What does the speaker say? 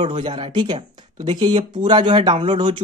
हो जा रहा है, ठीक है। तो देखिए ये पूरा जो है डाउनलोड हो चुका।